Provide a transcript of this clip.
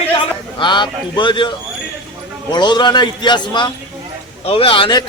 આ ખૂબ જ વડોદરાના ઇતિહાસમાં હવે આને.